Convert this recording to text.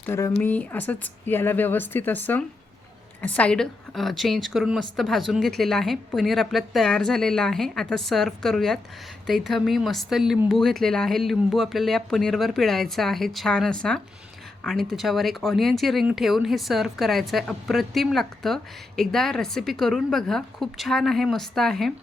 तर मी असंच याला व्यवस्थित असं साईड चेंज करून मस्त भाजून घेतलेलं आहे. पनीर आपलं तयार झालेलं आहे. आता सर्व करूयात. तर इथं मी मस्त लिंबू घेतलेला आहे. लिंबू आपल्याला या पनीरवर पिळायचा आहे छान असा आणि त्याच्यावर एक ऑनियनची रिंग ठेवून हे सर्व करायचं आहे. अप्रतिम लागतं. एकदा रेसिपी करून बघा, खूप छान आहे, मस्त आहे.